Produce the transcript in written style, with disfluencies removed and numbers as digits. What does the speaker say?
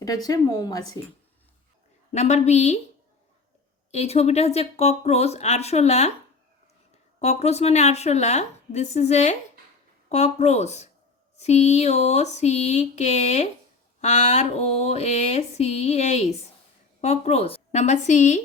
এটা হচ্ছে মৌমাছি। নাম্বার বি, এই ছবিটা হচ্ছে ককরোচ, আরশোলা। ককরোচ মানে আরশোলা। This is a cockroach, cockroach, cockroach. Number C.